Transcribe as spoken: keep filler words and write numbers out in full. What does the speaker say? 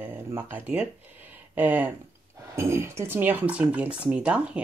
المقادير. آه ثلاثمية وخمسين ديال السميده.